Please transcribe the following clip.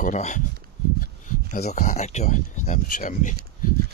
Akkora ez a kártya, nem semmi.